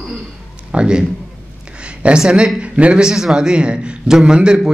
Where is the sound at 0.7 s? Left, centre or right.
Centre.